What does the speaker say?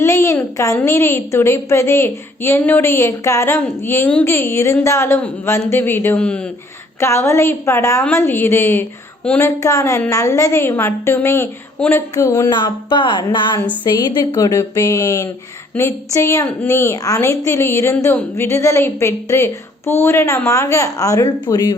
பிள்ளையின் கண்ணீரை துடைப்பதே என்னுடைய கரம் எங்கு இருந்தாலும் வந்துவிடும். கவலைப்படாமல் இரு. உனக்கான நல்லதை மட்டுமே உனக்கு உன் அப்பா நான் செய்து கொடுப்பேன். நிச்சயம் நீ அனைத்திலிருந்தும் விடுதலை பெற்று பூரணமாக அருள் புரிவாய்.